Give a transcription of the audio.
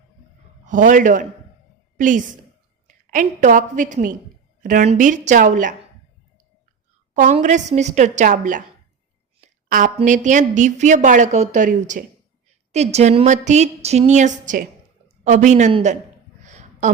Hold on, please, and talk with me, Ranbir Chawla. Congrats, Mister Chawla. આપને ત્યાં દિવ્ય બાળક અવતર્યું છે. તે જન્મથી જ જીનિયસ છે. અભિનંદન.